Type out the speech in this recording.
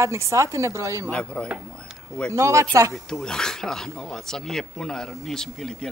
Radnih sati ne brojimo. Ne brojimo. Uvijek Novaca. Bi tu, novaca nije puno jer nisu bili.